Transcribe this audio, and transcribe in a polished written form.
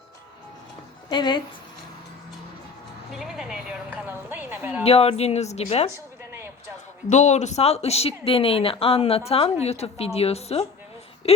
Evet. Bilimi Deneyliyorum kanalında yine beraber. Gördüğünüz gibi Işıl bir deney yapacağız bu videoda. Doğrusal ışık deneyini anlatan YouTube videosu.